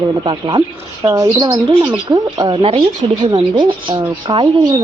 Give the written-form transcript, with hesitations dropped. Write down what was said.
வந்து பார்க்கலாம். இதில் வந்து நமக்கு நிறைய செடிகள் வந்து காய்கறிகள்.